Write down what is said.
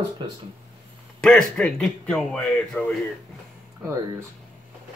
Piston? Piston, get your ass over here. Oh, there he is.